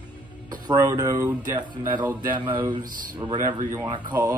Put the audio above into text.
Proto death metal demos, or whatever you want to call